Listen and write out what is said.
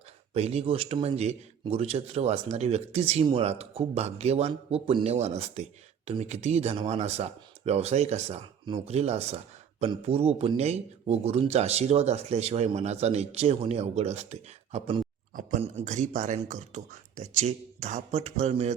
पहिली गोष्ट म्हणजे गुरुचरित्र वाचणारी व्यक्तीच ही मुळात खूप भाग्यवान व पुण्यवान असते. तुम्ही कितीही धनवान असा, व्यावसायिक असा, नोकरीला असा, पण पूर्व पुण्याई व गुरूंचा आशीर्वाद असल्याशिवाय मनाचा निश्चय होणे अवघड असते. आपण घरी पारायण करतो त्याचे 10 पट फळ मिळत.